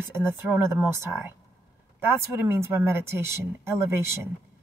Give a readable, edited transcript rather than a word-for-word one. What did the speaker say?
And the throne of the Most High. That's what it means by meditation, elevation.